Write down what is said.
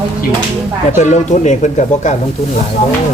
คิว แต่เพิ่นลงทุนเองเพิ่นก็บ่กล้าลงทุนหลายเด้อ